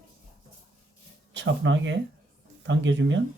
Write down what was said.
차분하게 당겨주면.